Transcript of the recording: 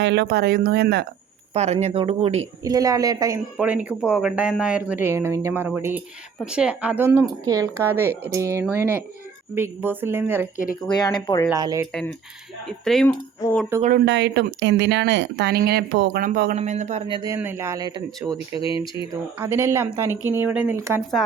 പറയുന്നു എന്ന് പറഞ്ഞതോടുകൂടി ഇല്ല ലാലേട്ട, ഇപ്പോൾ എനിക്ക് പോകണ്ട എന്നായിരുന്നു രേണുവിന്റെ മറുപടി. പക്ഷേ അതൊന്നും കേൾക്കാതെ രേണുവിനെ ബിഗ് ബോസിൽ നിന്ന് ഇറക്കിയിരിക്കുകയാണിപ്പോൾ ലാലേട്ടൻ. ഇത്രയും വോട്ടുകളുണ്ടായിട്ടും എന്തിനാണ് താനിങ്ങനെ പോകണം പോകണമെന്ന് പറഞ്ഞത് എന്ന് ലാലേട്ടൻ ചോദിക്കുകയും ചെയ്തു. അതിനെല്ലാം തനിക്കിനി ഇവിടെ നിൽക്കാൻ